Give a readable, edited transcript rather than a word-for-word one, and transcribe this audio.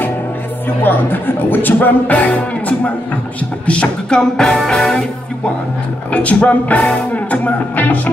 If you want, would you run back into my arms? 'Cause you could come back if you want. Would you run back to my arms?